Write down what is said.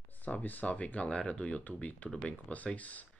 Salve, salve galera do YouTube, tudo bem com vocês?